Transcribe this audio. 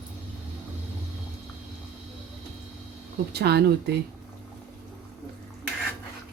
खूप छान होते.